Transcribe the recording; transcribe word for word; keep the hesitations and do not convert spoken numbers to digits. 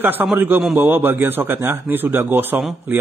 Customer juga membawa bagian soketnya, ini sudah gosong, lihat.